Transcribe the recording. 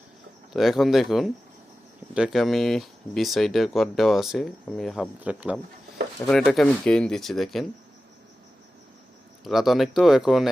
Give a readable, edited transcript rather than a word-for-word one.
তো এখন দেখুন, এটাকে আমি বি সাইডে কর দেওয়া আছে, আমি হাফ রাখলাম। এখন এটাকে আমি গেইন দিচ্ছি। দেখেন রাত অনেক, তো এখন।